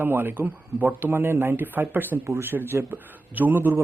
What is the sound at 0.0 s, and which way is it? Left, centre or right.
Speech, right.